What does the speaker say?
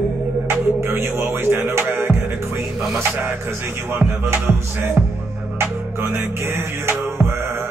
Girl, you always down the ride, got a queen by my side, 'cause of you I'm never losing. Gonna give you the world.